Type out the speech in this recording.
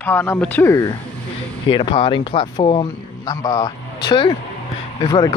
Part number 2. Here departing platform number 2. We've got a